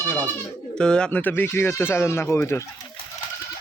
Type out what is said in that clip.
রাজি নাই। তো আপনি তো বিক্রি করতে চাইলেন না কবিতর।